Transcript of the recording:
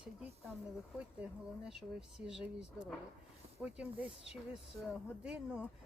Сидіть там, не виходьте, головне, що ви всі живі, здорові. Потім десь через годину.